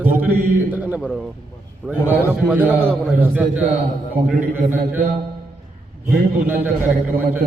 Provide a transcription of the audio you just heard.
भोकरी नाही बरोबर. मध्ये नको जाऊ कोणाच्या. रस्त्याच्या काँक्रिटीकरणाच्या भूमिपूजनाच्या कार्यक्रमाच्या.